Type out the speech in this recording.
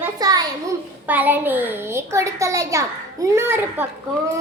விவசாயமும் பலனே கொடுக்கலையாம். இன்னொரு பக்கம்.